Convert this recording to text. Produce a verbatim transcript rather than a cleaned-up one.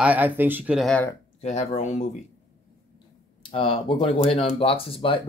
I, I think she could have had could have her own movie. Uh, we're gonna go ahead and unbox this bad